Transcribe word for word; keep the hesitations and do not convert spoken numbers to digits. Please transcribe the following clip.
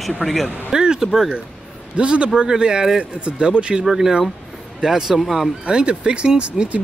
Actually pretty good. Here's the burger. This is the burger they added. It's a double cheeseburger now. That's some, um, I think the fixings need to